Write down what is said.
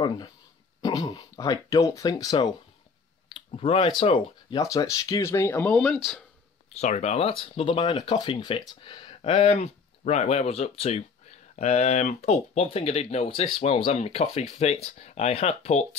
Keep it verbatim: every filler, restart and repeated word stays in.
I don't think so. Right, so you have to excuse me a moment. Sorry about that. Another minor coughing fit. Um, right, where was I up to? Um, oh, one thing I did notice while I was having my coffee fit, I had put